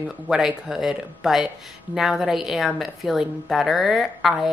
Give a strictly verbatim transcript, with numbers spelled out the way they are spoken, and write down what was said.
What I could, but now that I am feeling better, I